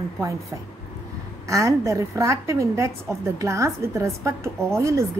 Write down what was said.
1.5. And the refractive index of the glass with respect to oil is